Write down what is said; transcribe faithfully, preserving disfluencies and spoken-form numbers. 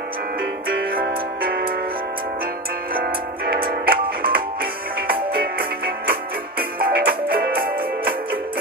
(no speech)